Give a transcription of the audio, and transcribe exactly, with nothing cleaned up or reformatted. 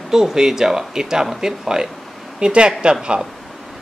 হয়ে যাওয়া, এটা আমাদের হয়, এটা একটা ভাব।